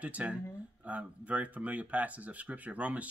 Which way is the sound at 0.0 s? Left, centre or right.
Right.